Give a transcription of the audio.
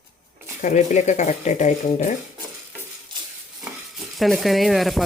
കറിവേപ്പിലൊക്കെ കറക്റ്റായിട്ടായിട്ടുണ്ട്. തണുക്കാനായി വേറെ.